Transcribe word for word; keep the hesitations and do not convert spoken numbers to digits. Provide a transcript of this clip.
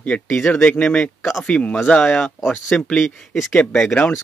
ये टीजर देखने में काफ़ी मज़ा आया और सिंपली इसके बैकग्राउंड।